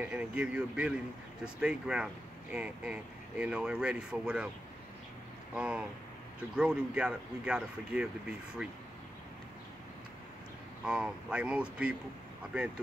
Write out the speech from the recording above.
And it give you ability to stay grounded and you know, and ready for whatever. To grow, we gotta forgive to be free. Like most people, I've been through.